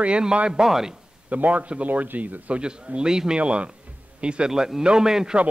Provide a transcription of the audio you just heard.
In my body the marks of the Lord Jesus. So just leave me alone. He said, let no man trouble